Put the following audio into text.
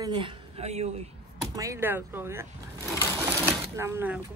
Đây nè, ở vui mấy đợt rồi á, năm nào cũng.